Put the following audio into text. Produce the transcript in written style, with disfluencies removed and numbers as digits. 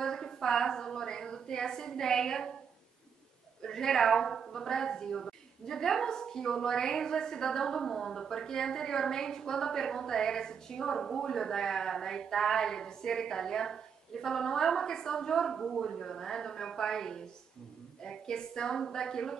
Coisa que faz o Lorenzo ter essa ideia geral do Brasil. Digamos que o Lorenzo é cidadão do mundo, porque anteriormente, quando a pergunta era se tinha orgulho da Itália, de ser italiano, ele falou: não é uma questão de orgulho, né, do meu país, é questão daquilo.